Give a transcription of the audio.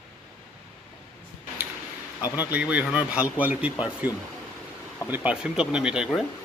আপোনাক লাগিব এই ধৰণৰ ভাল কোৱালিটি পাৰফিউম। আপুনি পাৰফিউমটো আপোনাৰ মেটাৰ কৰে।